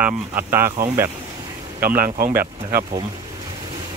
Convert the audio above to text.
ามอัตราของแบต กำลังของแบตนะครับผม